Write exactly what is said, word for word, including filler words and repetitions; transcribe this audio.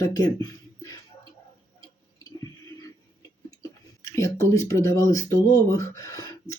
Таке, як колись продавали в столових, в